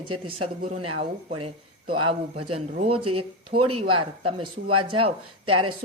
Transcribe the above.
જેથી સદગુરુને આવવું પડે. તો આવું ભજન રોજ એક થોડી વાર તમે સુવા જાઓ ત્યારે.